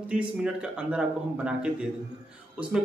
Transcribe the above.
30 minute के अंदर आपको हम बना के दे देंगे। उसमें।